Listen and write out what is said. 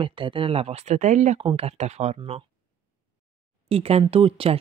Mettete nella vostra teglia con carta forno. I cantucci al